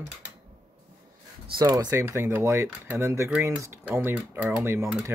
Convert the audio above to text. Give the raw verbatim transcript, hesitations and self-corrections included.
So same thing, the light, and then the greens only are only momentary.